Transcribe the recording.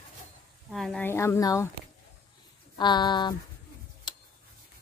And I am now.